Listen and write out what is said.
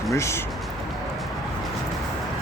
Mış.